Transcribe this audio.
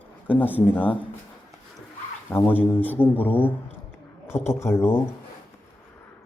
끝났습니다. 나머지는 수공구로 커터칼로.